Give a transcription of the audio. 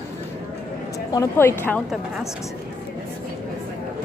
Want to play Count the Masks?